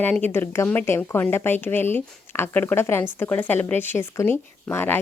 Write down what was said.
దుర్గమ్మ కొండపైకి వెళ్ళి అక్కడ కూడా ఫ్రెండ్స్తో కూడా సెలబ్రేట్ చేసుకుని మా.